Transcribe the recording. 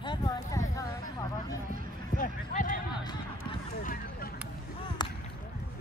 Hết rồi, chạy.